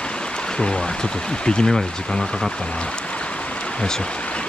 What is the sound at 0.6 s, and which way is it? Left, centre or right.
Speech, centre.